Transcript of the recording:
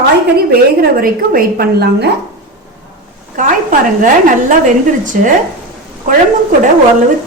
காய்கறி வேகிற வரைக்கும் வெயிட் பண்ணலாங்க. காய் பாருங்க, நல்லா வெந்துருச்சு. குழம்பும் கூட ஓரளவு.